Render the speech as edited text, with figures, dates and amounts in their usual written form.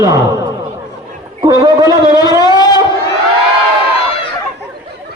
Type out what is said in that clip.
Cocoa Cola बरोबर.